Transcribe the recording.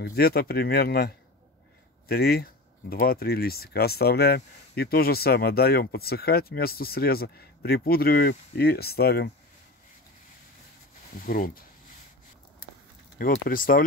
Где-то примерно 3, 2-3 листика. Оставляем. И то же самое, даем подсыхать месту среза, припудриваем и ставим в грунт. И вот представляем.